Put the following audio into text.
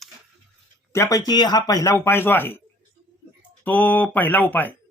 त्यापैकी हा पहिला उपाय जो आहे तो पहिला उपाय.